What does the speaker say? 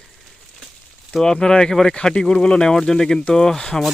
তো আপনারা একেবারে খাঁটি গুড়গুলো নেওয়ার জন্য কিন্তু আমাদের।